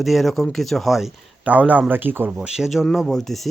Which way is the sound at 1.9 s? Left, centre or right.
Right.